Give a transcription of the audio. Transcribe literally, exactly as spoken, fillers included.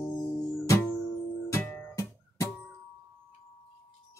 (no speech)